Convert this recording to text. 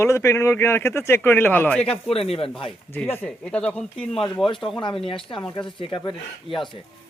বললো যে প্রেগনেন্ট গরু কেনার ক্ষেত্রে চেক করে নিলে ভালো হয়। চেক আপ করে নেবেন ভাই, ঠিক আছে। এটা যখন 3 মাস বয়স তখন আমি নিয়ে আসছি, আমার কাছে চেক আপের ই আছে।